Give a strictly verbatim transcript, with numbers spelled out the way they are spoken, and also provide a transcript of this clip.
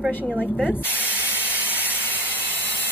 Brushing it like this.